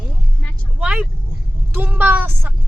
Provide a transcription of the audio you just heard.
Why ತುಂಬ.